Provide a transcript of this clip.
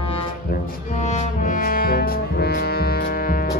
(no speech)